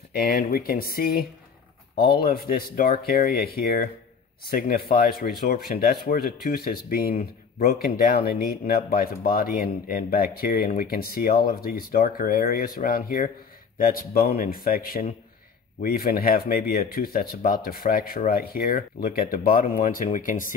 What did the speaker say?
And we can see all of this dark area here signifies resorption. That's where the tooth is being broken down and eaten up by the body and bacteria. And we can see all of these darker areas around here. That's bone infection. We even have maybe a tooth that's about to fracture right here. Look at the bottom ones and we can see